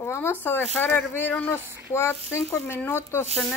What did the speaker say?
Vamos a dejar hervir unos 4 5 minutos en